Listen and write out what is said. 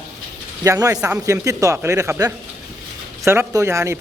อย่างน้อย3เข็มติดต่อกันเลยนะครับเด้อ สำหรับตัวยานี่